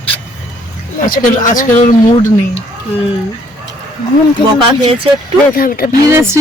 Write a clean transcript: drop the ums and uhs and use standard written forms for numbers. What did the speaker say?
আজকের ওর মুড নেই। বকা খেয়েছে একটু।